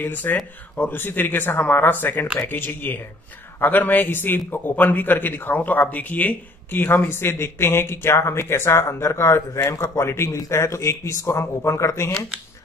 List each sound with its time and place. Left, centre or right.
0.0 s a man's voice: left